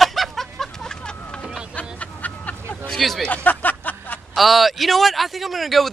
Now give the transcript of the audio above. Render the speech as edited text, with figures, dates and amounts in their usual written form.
Excuse me. You know what? I think I'm going to go with